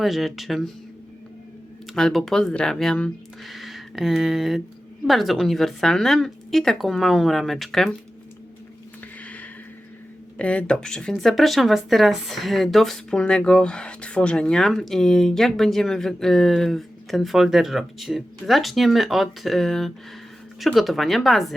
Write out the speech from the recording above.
Rzeczy albo pozdrawiam. Bardzo uniwersalne i taką małą rameczkę. Dobrze, więc zapraszam Was teraz do wspólnego tworzenia. I jak będziemy ten folder robić? Zaczniemy od przygotowania bazy.